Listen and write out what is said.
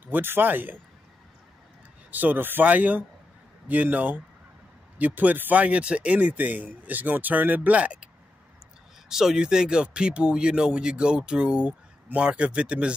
With fire. So the fire, you know, you put fire to anything, it's going to turn it black. So you think of people, you know, when you go through market victimization.